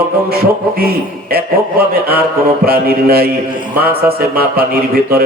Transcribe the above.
রকম শক্তি এককভাবে আর কোন প্রাণীর নাই। মাছ আছে মা পানির ভেতরে।